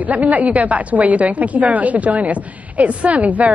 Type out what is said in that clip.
Let me let you go back to where you're doing. Thank you very much for joining us. It's certainly very